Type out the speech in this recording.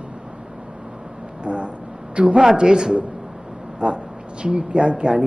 啊，主怕劫持啊，只惊惊。